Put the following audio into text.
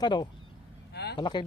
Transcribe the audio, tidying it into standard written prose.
Daw. Ha? Malaki.